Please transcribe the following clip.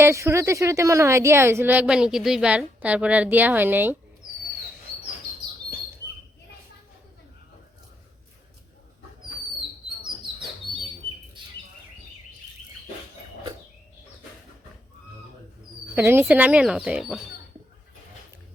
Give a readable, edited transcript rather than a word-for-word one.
শুরুতে শুরুতে মনে হয় দেওয়া হয়েছিল একবার নাকি দুইবার, তারপর আর দেওয়া হয় নাই। এটা নিচে নামিয়ে নাও তো এবার।